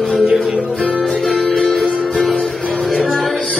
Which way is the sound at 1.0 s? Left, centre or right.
Centre.